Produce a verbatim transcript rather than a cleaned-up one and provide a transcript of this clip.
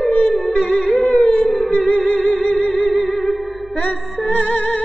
Bin bir teselli.